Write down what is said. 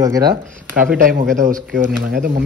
वगैरह। काफ़ी टाइम हो गया था उसके और नहीं मंगाया। तो मम्मी।